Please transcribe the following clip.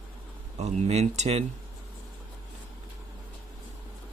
Augmented.